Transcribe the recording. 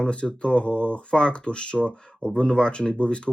Того факту, що обвинувачений був військово.